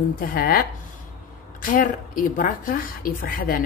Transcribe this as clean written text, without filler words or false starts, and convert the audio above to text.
Muntahaa kheyr iyo baraka iyo farxadana.